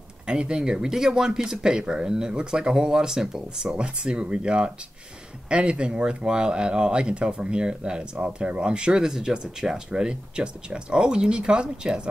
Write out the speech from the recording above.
Anything good? We did get one piece of paper, and it looks like a whole lot of simples, so let's see what we got. Anything worthwhile at all. I can tell from here that is all terrible. I'm sure this is just a chest. Ready? Just a chest. Oh, unique cosmic chest.